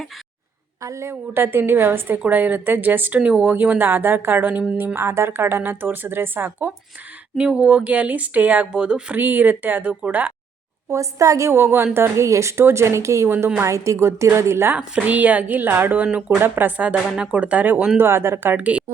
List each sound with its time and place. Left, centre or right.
0.8 s speech: right
1.3 s speech: right
4.9 s speech: right
7.3 s speech: centre
10.8 s speech: right
13.2 s speech: right
13.7 s speech: right
15.0 s speech: right
18.5 s speech: centre